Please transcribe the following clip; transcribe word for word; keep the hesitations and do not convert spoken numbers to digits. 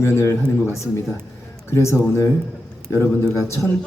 공연을 하는 것 같습니다. 그래서 오늘 여러분들과 천.